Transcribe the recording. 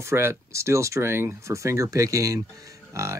Fret steel string for finger picking.